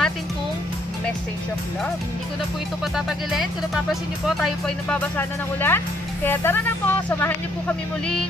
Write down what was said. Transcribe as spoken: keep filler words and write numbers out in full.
Atin pong message of love. Hindi ko na po ito patatagalin. Kung napapansin niyo po, tayo po ay nababasa na ng ulan. Kaya tara na po, samahan niyo po kami muli.